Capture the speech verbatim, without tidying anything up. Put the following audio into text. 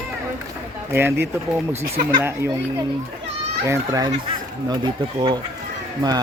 Ayan, dito po magsisimula yung entrance, no, dito po. Ma